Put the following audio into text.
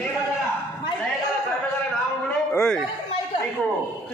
దయగల కరుణగల నామములు ఓయ్. మీకు.